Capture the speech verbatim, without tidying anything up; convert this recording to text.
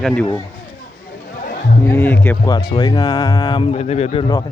กันอยู่ นี่เก็บกวาดสวยงามเป็นระเบียบเรียบร้อย